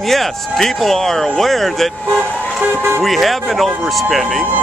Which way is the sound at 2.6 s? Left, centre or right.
Right.